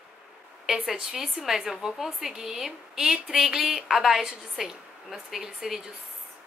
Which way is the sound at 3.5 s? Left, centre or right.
Centre.